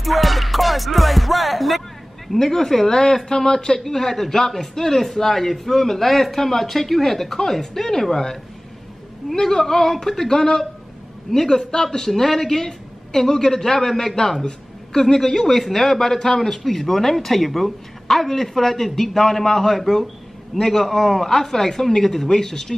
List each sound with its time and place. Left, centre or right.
0.0 s music: centre
2.3 s speech: centre
3.8 s speech: centre